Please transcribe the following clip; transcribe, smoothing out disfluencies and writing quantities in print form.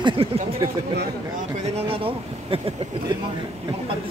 Pwede nang ano? Yung mga